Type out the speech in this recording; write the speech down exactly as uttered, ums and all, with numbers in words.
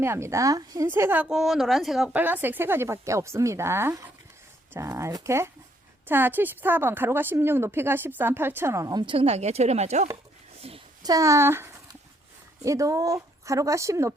판매합니다. 흰색하고 노란색하고 빨간색 세 가지밖에 없습니다. 자, 이렇게. 자, 칠십사 번 가로가 십육, 높이가 십삼, 팔천 원. 엄청나게 저렴하죠? 자, 얘도 가로가 십, 높이